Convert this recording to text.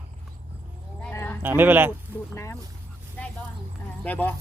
ไม่เป็นไร ดูดน้ำ ได้บ่ ได้บ่